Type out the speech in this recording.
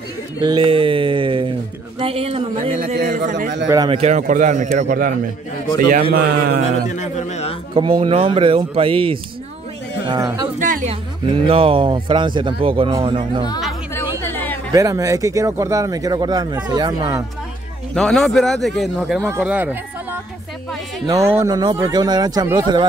Le... Ella la mamá debe de saber. Espérame, quiero acordarme. Se llama como un nombre de un país. Ah. Australia. No, Francia tampoco, no. Espérame, es que quiero acordarme. Se llama... No, espérate, que nos queremos acordar. No, porque es una gran chambrosa, le va